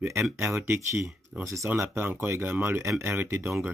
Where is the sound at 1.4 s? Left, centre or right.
Right.